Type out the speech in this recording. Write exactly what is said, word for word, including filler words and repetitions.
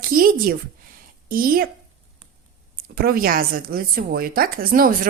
Накидів і пров'язали лицевою, так? Знову.